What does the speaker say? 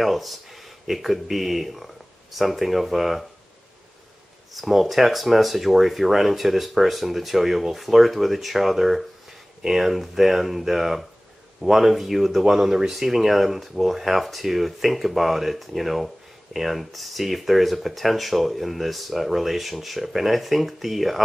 Else. It could be something of a small text message, or if you run into this person, the two of you will flirt with each other, and then the one of you, the one on the receiving end, will have to think about it, and see if there is a potential in this relationship. And I think the